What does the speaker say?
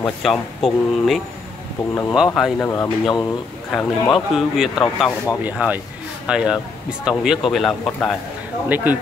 មកចំពងនេះពងនឹងមកហើយនឹងមញងខាងនេះមកគឺវាត្រូវតង់របស់វាហើយហើយប៊ីស្តុងវាក៏វាឡើងផុតដែរនេះគឺ។